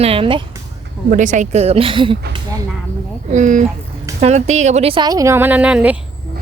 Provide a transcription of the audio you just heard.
น้ำเด้ บ่ได้ใส่เกิบนะ ย่าน้ำเลย น้องลอตตี้ก็บ่ได้ใส่พี่น้องมันอันนั้นเด้